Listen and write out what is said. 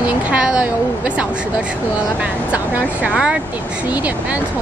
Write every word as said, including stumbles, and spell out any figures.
已经开了有五个小时的车了吧？早上十二点、十一点半从。